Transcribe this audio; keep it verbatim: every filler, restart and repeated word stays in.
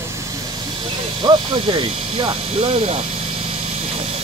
Hoppakee. Ja, geluid eraf.